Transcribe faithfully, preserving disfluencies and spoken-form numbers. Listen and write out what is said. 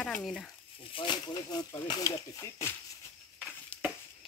Mira. Compadre, por eso parecen de apetito.